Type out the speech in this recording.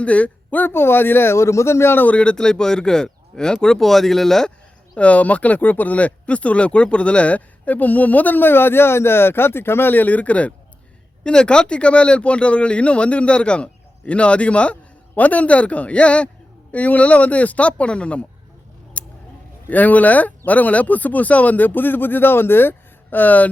வந்து குழப்பவாதியில் ஒரு முதன்மையான ஒரு இடத்துல இப்போ இருக்கிறார். குழப்பவாதிகளில் மக்களை குழப்புறதுல, கிறிஸ்துவர்களை குழப்புறதுல இப்போ முதன்மைவாதியாக இந்த கார்த்திக் கமாலியேல் இருக்கிறார். இந்த கார்த்திக் கமாலியேல் போன்றவர்கள் இன்னும் வந்துக்கிட்டு தான் இருக்காங்க, இன்னும் அதிகமாக வந்துக்கிட்டு தான் இருக்காங்க. ஏன் இவங்களெல்லாம் வந்து ஸ்டாப் பண்ணணும்? நம்ம இவங்களை வரவங்களை புதுசு புதுசாக வந்து புதிது புதிதாக வந்து.